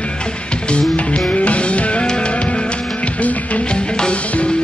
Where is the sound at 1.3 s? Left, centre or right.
Left.